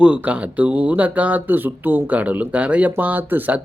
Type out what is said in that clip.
காத்து ஊத காத்து சுத்தும் கடலும் கரையை பார்த்து.